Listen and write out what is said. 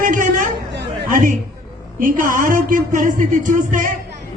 అది ఇంకా ఆరోగ్యం పరిస్థితి చూస్తే.